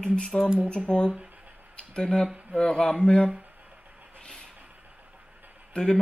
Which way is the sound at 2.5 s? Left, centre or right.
Centre.